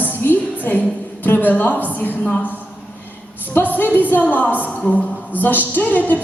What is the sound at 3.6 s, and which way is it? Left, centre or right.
A woman's voice, left.